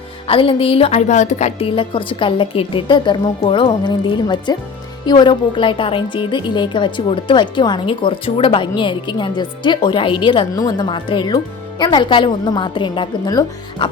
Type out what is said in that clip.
അതിലെന്തെങ്കിലും അടിഭാഗത്ത് കട്ടിയുള്ള കുറച്ച് കല്ലൊക്കെ ഇട്ടിട്ട് തെർമോക്കോളോ അങ്ങനെ എന്തെങ്കിലും വെച്ച് ഈ ഓരോ പൂക്കളായിട്ട് അറേഞ്ച് ചെയ്ത് ഇലയൊക്കെ വെച്ച് കൊടുത്ത് വയ്ക്കുവാണെങ്കിൽ കുറച്ചുകൂടെ ഭംഗിയായിരിക്കും. ഞാൻ ജസ്റ്റ് ഒരു ഐഡിയ തന്നു എന്ന് മാത്രമേ ഉള്ളൂ. ഞാൻ തൽക്കാലം ഒന്ന് മാത്രമേ ഉണ്ടാക്കുന്നുള്ളൂ.